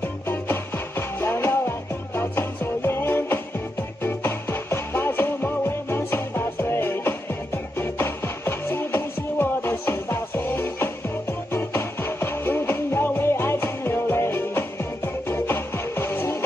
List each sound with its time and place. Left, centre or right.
0.0 s music: left